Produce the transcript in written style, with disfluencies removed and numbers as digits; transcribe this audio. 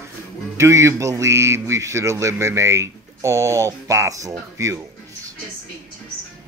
Do you believe we should eliminate all fossil fuels? Just fingertips.